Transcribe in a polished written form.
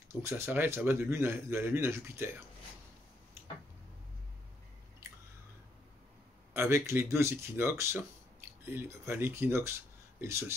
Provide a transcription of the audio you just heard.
Donc ça s'arrête, ça va de la Lune à Jupiter. Avec les deux équinoxes, enfin l'équinoxe et le solstice.